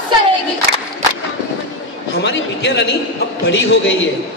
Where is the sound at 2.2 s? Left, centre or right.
Left.